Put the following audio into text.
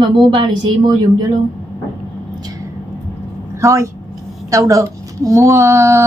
Mà mua bao lì xì mua giùm cho luôn. Thôi đâu được, mua.